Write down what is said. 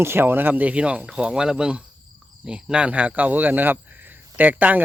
แขวนะครับเดพี่น้องถองมาแล้วเบิ้ง นี่น่านหาเก้ากันนะครับ แตกต่าง